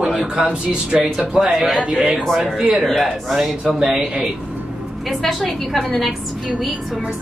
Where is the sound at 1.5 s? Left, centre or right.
Centre.